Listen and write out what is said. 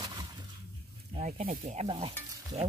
Rồi cái này chẻ bạn ơi, chẻ.